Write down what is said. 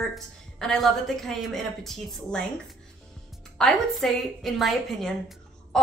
And I love that they came in a petite's length. I would say, in my opinion,